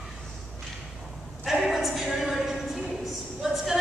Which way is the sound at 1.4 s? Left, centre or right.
Centre.